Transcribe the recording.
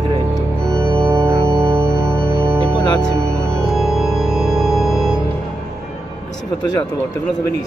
Diretto. E poi l'altro si è fatto già l'altra volta, è venuto benissimo.